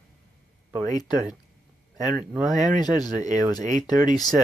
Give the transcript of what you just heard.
About 8:30. Henry says it was 8:36.